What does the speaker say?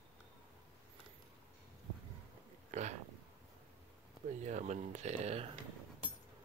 Rồi bây giờ mình sẽ.